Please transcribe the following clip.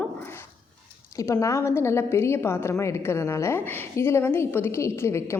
இப்போ நான் வந்து நல்லா பெரிய பாத்திரமாக எடுக்கிறதுனால இதில் வந்து இப்போதைக்கு இட்லி வைக்க.